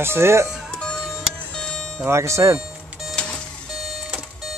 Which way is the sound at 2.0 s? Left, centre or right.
Right.